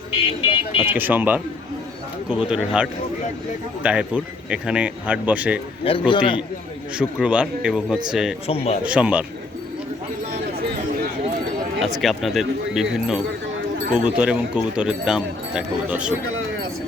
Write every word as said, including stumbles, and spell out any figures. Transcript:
আজকে সোমবার, কবুতরের হাট তাহেরপুর। এখানে হাট বসে প্রতি শুক্রবার এবং হচ্ছে সোমবার। সোমবার। আজকে আপনাদের বিভিন্ন কবুতর এবং কবুতরের দাম দেখাবো দর্শক।